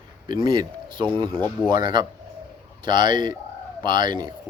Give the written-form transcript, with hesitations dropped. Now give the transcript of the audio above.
เป็นมีดทรงหัวบัวนะครับ ใช้ปลายนี่